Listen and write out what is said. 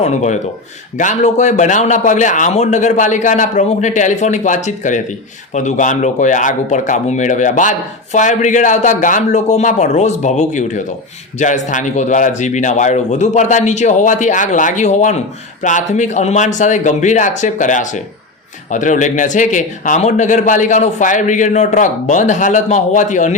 અનુભવ્યો હતો. ગામ લોકોએ બનાવના પગલે આમોદ નગરપાલિકાના પ્રમુખને ટેલિફોનિક વાતચીત કરી હતી, પરંતુ ગામ લોકોએ આગ ઉપર કાબુ મેળવ્યા બાદ ફાયર બ્રિગેડ આવતા ગામ લોકોમાં પણ રોષ ભભૂકી ઉઠ્યો હતો. જ્યારે સ્થાનિકો દ્વારા જીબીના વાયરો વધુ પડતા નીચે હોવાથી આગ લાગી હોવાનું પ્રાથમિક અનુમાન સાથે ગંભીર આક્ષેપ કર્યા છે. અત્રે ઉલ્લેખનીય છે કે આમોદ નગરપાલિકાનો ફાયર બ્રિગેડનો ટ્રક બંધ હાલતમાં હોવાથી અન્ય